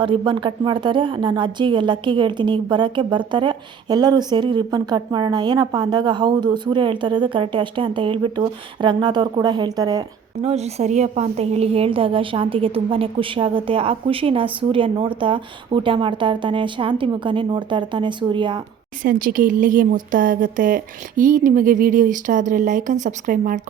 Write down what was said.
Ribbon cut ಮಾಡ್ತಾರೆ. ನಾನು ಅಜ್ಜಿಗೆ ಲಕ್ಕಿಗೆ ಹೇಳ್ತೀನಿ, ಈಗ ಬರೋಕ್ಕೆ ಬರ್ತಾರೆ, ಎಲ್ಲರೂ ಸೇರಿ ರಿಬ್ಬನ್ ಕಟ್ ಮಾಡೋಣ ಏನಪ್ಪ ಅಂದಾಗ, ಹೌದು ಸೂರ್ಯ ಹೇಳ್ತಾ ಇರೋದು ಕರೆಕ್ಟೇ ಅಷ್ಟೇ ಅಂತ ಹೇಳ್ಬಿಟ್ಟು ರಂಗನಾಥ್ ಅವ್ರು ಕೂಡ ಹೇಳ್ತಾರೆ. ಮನೋಜ್ ಸರಿಯಪ್ಪ ಅಂತ ಹೇಳಿ ಹೇಳಿದಾಗ ಶಾಂತಿಗೆ ತುಂಬಾ ಖುಷಿ ಆಗುತ್ತೆ. ಆ ಖುಷಿನ ಸೂರ್ಯ ನೋಡ್ತಾ ಊಟ ಮಾಡ್ತಾ ಇರ್ತಾನೆ. ಶಾಂತಿ ಮುಖನೇ ನೋಡ್ತಾ ಇರ್ತಾನೆ ಸೂರ್ಯ. ಈ ಸಂಚಿಕೆ ಇಲ್ಲಿಗೆ ಮುಕ್ತಾಯ ಆಗುತ್ತೆ. ಈ ನಿಮಗೆ ವಿಡಿಯೋ ಇಷ್ಟ ಆದರೆ like and subscribe ಮಾಡ್ಕೊಳ್ಳಿ.